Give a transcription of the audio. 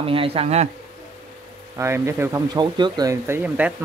32 xăng ha. Rồi em giới thiệu thông số trước rồi tí em test.